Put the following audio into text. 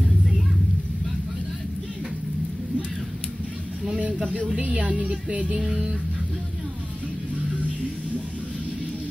Mamayang gabi uli yan, hindi pwedeng.